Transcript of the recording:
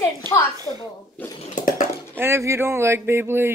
Impossible. And if you don't like Beyblade,